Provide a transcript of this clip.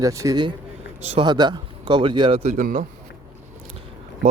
যাচ্ছি সোহাদা কবর জিয়ারতের জন্য।